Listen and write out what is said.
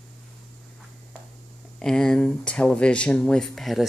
And television with pedestal.